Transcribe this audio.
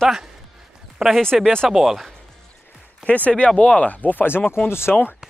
Para receber essa bola. Receber a bola, vou fazer uma condução.